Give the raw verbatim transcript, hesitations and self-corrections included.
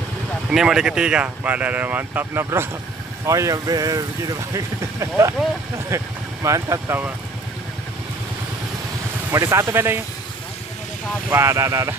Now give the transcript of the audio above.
Ini mode ketiga. Badan mantap nah bro. Oh iya, begitu begitu. Oke. Mantap tau. Mode satu bedanya. Wadah, dah, dah.